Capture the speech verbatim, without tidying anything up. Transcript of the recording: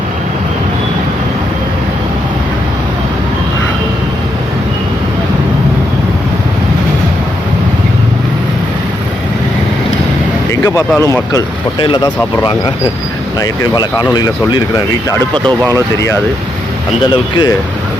எங்கே பார்த்தாலும் மக்கள் கொட்டையில் தான் சாப்பிட்றாங்க. நான் ஏற்கனவே பல காணொலியில் சொல்லியிருக்கிறேன், வீட்டில் அடுப்பை துவைப்பாங்களோ தெரியாது, அந்தளவுக்கு.